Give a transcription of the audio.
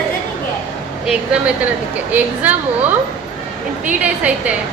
Exam ಐತಲ್ಲ, ಅದಕ್ಕೆ. Exam ಇನ್ 3 days ಐತೆ.